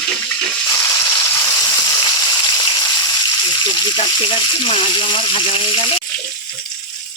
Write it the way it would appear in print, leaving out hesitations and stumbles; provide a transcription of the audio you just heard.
সবজি কাটতে কাটতে মাছও আমার ভাজা হয়ে গেল।